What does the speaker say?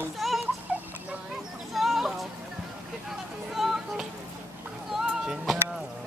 You know.